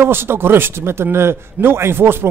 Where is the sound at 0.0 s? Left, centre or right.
Right.